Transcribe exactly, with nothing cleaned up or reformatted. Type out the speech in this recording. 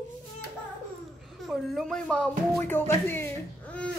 Hello, may mamo. Ikaw kasi.